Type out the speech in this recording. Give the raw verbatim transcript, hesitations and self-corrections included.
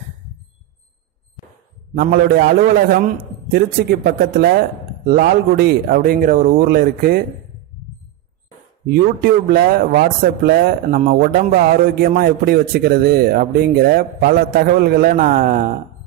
நம்மளுடைய அலுவலகம் திருச்சிக்கு பக்கத்தில் லால்குடி அப்படிங்கிற ஒரு ஊரில் இருக்குது. யூடியூப்பில், வாட்ஸ்அப்பில் நம்ம உடம்பை ஆரோக்கியமாக எப்படி வச்சுக்கிறது அப்படிங்கிற பல தகவல்களை நான்.